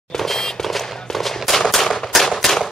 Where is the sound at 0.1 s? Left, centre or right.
Centre.